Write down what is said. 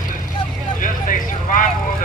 Just a survival of